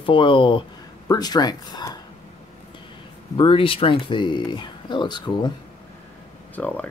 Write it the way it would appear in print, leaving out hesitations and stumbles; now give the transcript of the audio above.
Foil Brute Strength. Broody Strengthy. That looks cool. It's all like